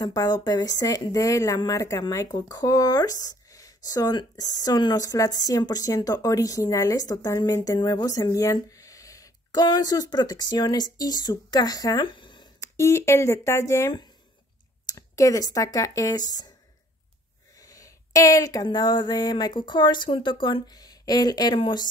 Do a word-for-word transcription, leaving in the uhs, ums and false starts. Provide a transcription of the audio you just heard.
Estampado P V C de la marca Michael Kors. Son, son los flats cien por ciento originales, totalmente nuevos. Se envían con sus protecciones y su caja. Y el detalle que destaca es el candado de Michael Kors junto con el hermoso.